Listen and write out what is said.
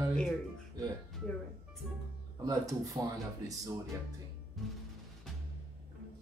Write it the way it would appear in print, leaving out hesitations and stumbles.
Aries. Yeah. You're right. I'm not too fond of this zodiac thing.